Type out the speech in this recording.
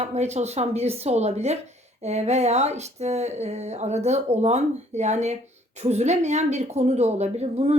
Yapmaya çalışan birisi olabilir. Veya işte arada olan, yani çözülemeyen bir konu da olabilir. Bunun